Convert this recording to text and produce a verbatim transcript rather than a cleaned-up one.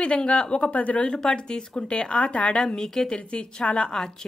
ఈ విధంగా ఒక పది రోజుల పాటు తీసుకుంటే ఆ తేడా మీకే తెలిసి చాలా ఆశ్చర్యం.